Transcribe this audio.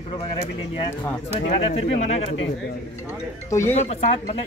वगैरह भी ले लिया है। हाँ। इसमें दिखा दिया, फिर भी मना करते हैं। तो ये साथ मतलब।